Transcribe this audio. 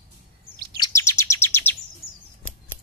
(no speech)